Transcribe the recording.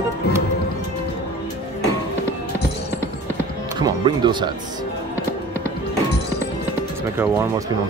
Come on, bring those hats. Let's make a one more spin on